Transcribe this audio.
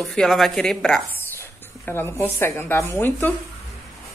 Sofia, ela vai querer braço. Ela não consegue andar muito.